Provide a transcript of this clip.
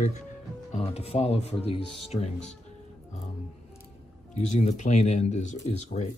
To follow for these strings. Using the plain end is great.